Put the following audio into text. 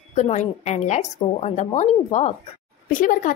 Good morning and let's go on the morning walk. पिछली बार कहा।